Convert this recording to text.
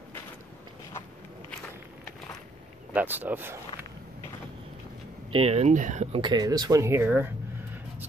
That stuff. And, okay, this one here, it's